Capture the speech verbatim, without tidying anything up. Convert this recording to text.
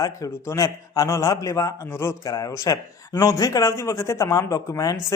ખેડૂતોને આનો લાભ લેવા અનુરોધ કરાયો છે. નોંધણી કરાવતી વખતે તમામ ડોક્યુમેન્ટ્સ.